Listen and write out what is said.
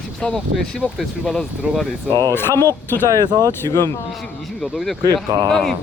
13억 중에 10억 대출 받아서 들어가 돼 있어. 3억 투자해서 지금 20 몇 억이냐? 그냥 그러니까. 한강이.